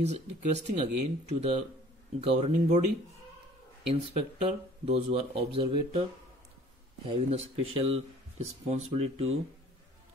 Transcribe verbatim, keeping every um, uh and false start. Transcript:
Is requesting again to the governing body, inspector, those who are observator, having the special responsibility to.